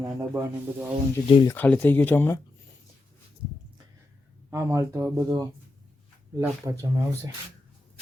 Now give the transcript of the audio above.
ડબ્બા ને બધું આવવાનું છે. જોઈ લે, ખાલી થઈ ગયું છે હમણાં. આ માલ તો બધો લાભ પાંચમે આવશે.